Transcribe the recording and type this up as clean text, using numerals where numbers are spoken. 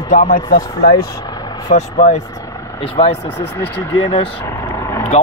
Damals das Fleisch verspeist. Ich weiß, es ist nicht hygienisch.